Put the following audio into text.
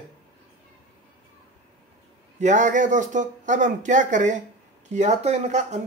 यह आ गया दोस्तों। अब हम क्या करें कि या तो इनका।